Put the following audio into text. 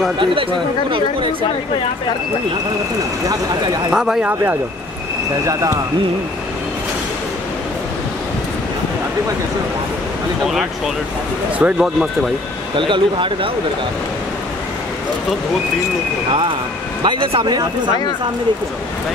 हाँ भाई यहाँ पे आ जाओ। शहजादा। स्वेट बहुत मस्त है भाई। कल का लुक हार्ड था उधर का। तो दो तीन लोग। हाँ भाई इधर सामने सामने देखिए।